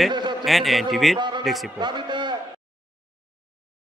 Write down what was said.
NNTV-r desk report.